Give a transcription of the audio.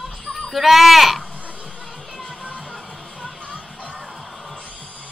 그래!